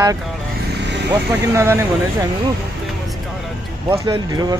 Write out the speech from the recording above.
बसमा किन नजाने भने चाहिँ हामीहरू बसले अलिक ढिलो गर्छ।